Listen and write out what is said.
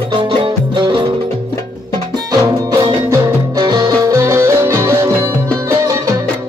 (no speech)